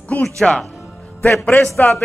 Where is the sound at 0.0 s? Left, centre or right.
Left.